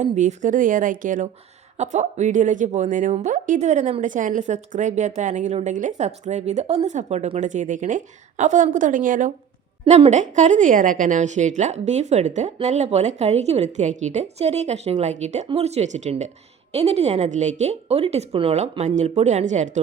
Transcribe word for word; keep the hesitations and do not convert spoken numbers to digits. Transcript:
Beef കറി തയ്യാറാക്കിയാലോ? അപ്പോൾ വീഡിയോയിലേക്ക് പോകുന്നതിന് മുമ്പ് ഇതുവരെ നമ്മുടെ ചാനൽ സബ്സ്ക്രൈബ് ചെയ്യാത്ത ആരെങ്കിലും ഉണ്ടെങ്കിൽ സബ്സ്ക്രൈബ് ചെയ്ത് ഒന്ന് സപ്പോർട്ടും കൂടെ ചെയ്തേക്കണേ. അപ്പോൾ നമുക്ക് തുടങ്ങിയാലോ? നമ്മുടെ കറി തയ്യാറാക്കാൻ ആവശ്യമായിട്ടുള്ള ബീഫ് എടുത്ത് നല്ലപോലെ കഴുകി വൃത്തിയാക്കിയിട്ട് ചെറിയ കഷ്ണങ്ങളാക്കിയിട്ട് മുറിച്ച് വെച്ചിട്ടുണ്ട്. എന്നിട്ട് ഞാനതിലേക്ക് ഒരു ടീസ്പൂണോളം മഞ്ഞൾപ്പൊടിയാണ് ചേർത്ത്.